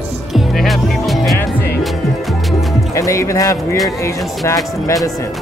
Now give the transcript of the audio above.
They have people dancing. And they even have weird Asian snacks and medicine.